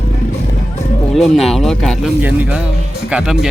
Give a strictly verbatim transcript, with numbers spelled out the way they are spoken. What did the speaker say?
โอ้เริ่มหนาวแล้วอากาศเริ่มเย็นอีกแล้ว อากาศเริ่มเย็น